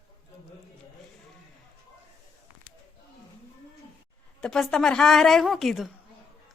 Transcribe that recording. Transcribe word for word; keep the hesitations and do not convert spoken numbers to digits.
તો પછી તમારે હાહરાએ શું કીધું?